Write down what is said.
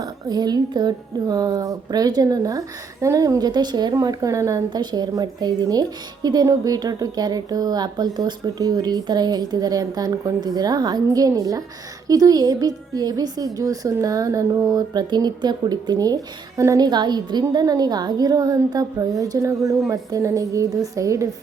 Health ಪ್ರಯೋಜನನ ನಾನು ನಿಮ್ಮ ಜೊತೆ ಶೇರ್ ಮಾಡ್ಕೊಳ್ಳೋಣ ಅಂತ ಶೇರ್ ಮಾಡ್ತಾಯಿದ್ದೀನಿ. ಇದೇನು beetroot, carrot, apple ತೋರಿಸ್ಬಿಟ್ಟು ಇವ್ರು ಈ ಥರ ಹೇಳ್ತಿದ್ದಾರೆ ಅಂತ ಅಂದ್ಕೊತಿದ್ದೀರಾ? ಹಾಗೇನಿಲ್ಲ. ಇದು ABC ಜ್ಯೂಸನ್ನು ನಾನು ಪ್ರತಿನಿತ್ಯ ಕುಡಿತೀನಿ. ನನಗೆ ಇದರಿಂದ ನನಗೆ ಆಗಿರೋ ಅಂಥ ಪ್ರಯೋಜನಗಳು ಮತ್ತು ನನಗೆ ಇದು ಸೈಡ್.